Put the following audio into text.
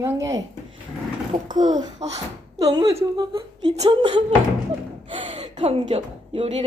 명예 포크. 아, 너무 좋아. 미쳤나봐. 감격. 요리를.